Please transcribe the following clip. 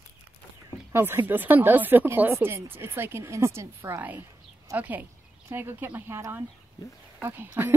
I was like, this one does feel close. Instant. It's like an instant fry. Okay, can I go get my hat on? Yeah. Okay.